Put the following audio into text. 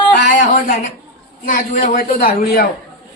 આયા હો દાના ના જોયા હોય તો દારૂડી આવો.